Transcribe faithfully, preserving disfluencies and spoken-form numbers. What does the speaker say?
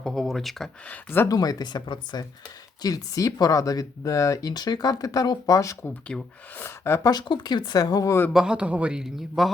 Поговорочка. Задумайтеся про це. Тільці, порада від е, іншої карти Таро, паж кубків. Е, Паж кубків — це гово- багатоговорільні, багато.